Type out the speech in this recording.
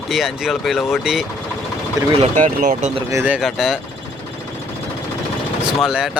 5 கலப்பையில் ஓட்டி திருப்பி லொட்டாட்டில் ஓட்ட வந்திருக்கு. இதே காட்டை சும்மா லேட்டாக.